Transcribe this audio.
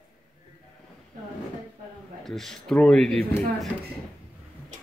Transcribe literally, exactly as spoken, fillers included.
Destroy die bed.